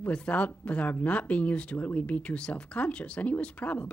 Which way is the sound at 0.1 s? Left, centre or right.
Left.